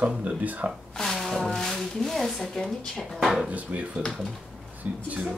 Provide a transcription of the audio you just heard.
Come the this hard. You give me a second, let me check. Yeah, just wait first. Come. See, zero.